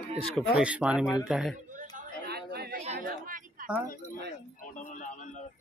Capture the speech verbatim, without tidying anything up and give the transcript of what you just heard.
इसको फ्रेश पानी मिलता है।